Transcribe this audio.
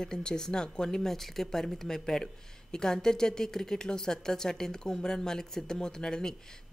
చేసిన కొన్ని మ్యాచ్లకే పరిమితమైపోయాడు. ఇక అంతర్జాతీయ క్రికెట్లో సత్తా చాటేందుకు ఉమ్రాన్ మాలిక్ సిద్ధమవుతున్నాడని.